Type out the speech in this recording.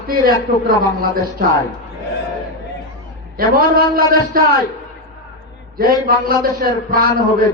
এক টুকরা বাংলাদেশ চাই, এমন বাংলাদেশ চাই যেই বাংলাদেশের প্রাণ হবে।